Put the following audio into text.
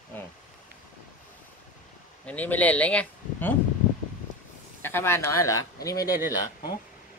อันนี้ไม่เล่นเลยไง จะเข้าบ้านน้อยเหรออันนี้ไม่เล่นเลยเหรอ